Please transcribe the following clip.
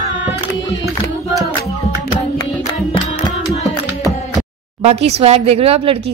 बाकी स्वैग देख रहे हो आप लड़की।